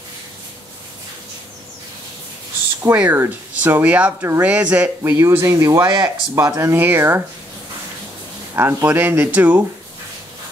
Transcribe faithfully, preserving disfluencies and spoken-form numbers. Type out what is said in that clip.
Squared. So we have to raise it. We're using the Y X button here and put in the two.